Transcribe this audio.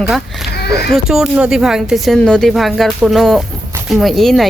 প্রচুর নদী ভাঙতেছে, নদী ভাঙ্গার কোনো ই নাই।